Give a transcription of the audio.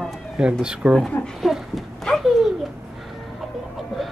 You have the squirrel.